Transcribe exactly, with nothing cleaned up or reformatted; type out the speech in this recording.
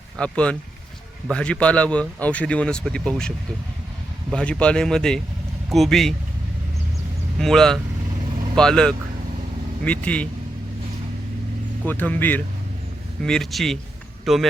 आपण भाजीपाला व औषधी वनस्पती पाहू शकतो. भाजीपाल्यामध्ये कोबी, मुळा, पालक, मेथी, कोथिंबीर, मिरची, टोमॅ.